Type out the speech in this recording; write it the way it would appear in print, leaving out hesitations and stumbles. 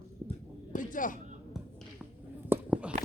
있자.